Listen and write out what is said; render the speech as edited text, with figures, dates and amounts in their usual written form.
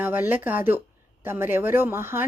నా వల్ల కాదు. తమరెవరో మహా.